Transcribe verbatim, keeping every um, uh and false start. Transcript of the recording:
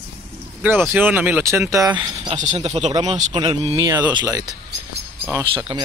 Grabación a mil ochenta a sesenta fotogramas con el Mi A dos Lite. Vamos a cambiar.